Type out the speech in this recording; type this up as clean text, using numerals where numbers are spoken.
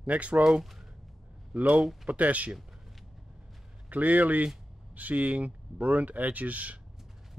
Next row, low potassium. Clearly seeing burnt edges.